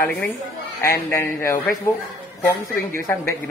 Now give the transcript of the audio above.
Ling Ling, and then Facebook 黃世榮九三 back.